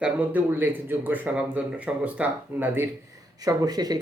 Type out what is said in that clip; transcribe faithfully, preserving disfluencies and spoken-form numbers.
তার মধ্যে উল্লেখযোগ্য স্বনামধন্য সংস্থা নাদির। সর্বশেষ।